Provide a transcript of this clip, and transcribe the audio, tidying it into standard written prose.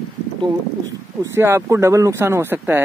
तो उससे आपको डबल नुकसान हो सकता है।